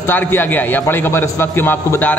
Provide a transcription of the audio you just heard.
गिरफ्तार किया गया। यह बड़ी खबर इस वक्त की हम आपको बता रहे।